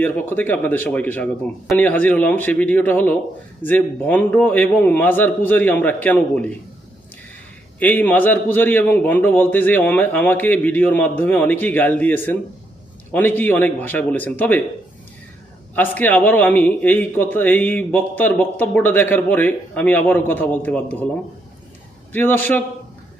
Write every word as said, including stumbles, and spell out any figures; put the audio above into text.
মিডিয়ার পক্ষ থেকে আপনাদের সবাইকে স্বাগতম। নিয়ে হাজির হলাম, সে ভিডিওটা হলো যে ভণ্ড এবং মাজার পূজারি আমরা কেন বলি। এই মাজার পূজারি এবং ভণ্ড বলতে যে আমাকে ভিডিওর মাধ্যমে অনেকেই গাল দিয়েছেন, অনেকেই অনেক ভাষায় বলেছেন। তবে আজকে আবারও আমি এই কথা, এই বক্তার বক্তব্যটা দেখার পরে আমি আবারও কথা বলতে বাধ্য হলাম। প্রিয় দর্শক।